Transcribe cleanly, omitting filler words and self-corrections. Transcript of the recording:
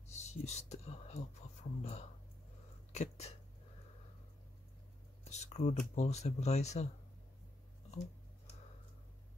Use the helper from the kit to screw the ball stabilizer. Oh.